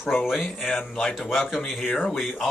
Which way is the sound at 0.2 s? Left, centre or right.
Centre.